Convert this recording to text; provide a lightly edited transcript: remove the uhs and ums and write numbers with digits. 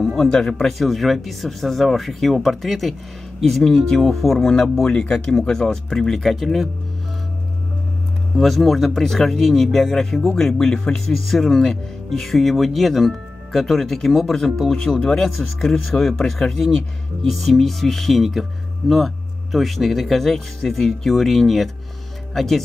Он даже просил живописцев, создававших его портреты, изменить его форму на более, как ему казалось, привлекательную. Возможно, происхождение и биографии Гоголя были фальсифицированы еще его дедом, который таким образом получил дворянство, скрыв свое происхождение из семьи священников. Но точных доказательств этой теории нет. Отец